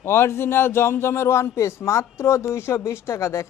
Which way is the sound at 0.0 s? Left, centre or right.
Left.